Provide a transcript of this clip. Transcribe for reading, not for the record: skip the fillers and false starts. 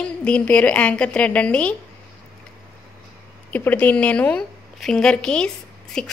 దీని పేరు anchor thread అండి. ఇప్పుడు దీన్ని నేను ఫింగర్కి 6.